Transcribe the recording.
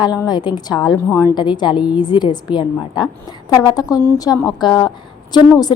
కాలంలో అయితే ఇంక చాలా బాగుంటుంది, చాలా ఈజీ రెసిపీ అనమాట. తర్వాత కొంచెం ఒక చిన్న ఉసిరి.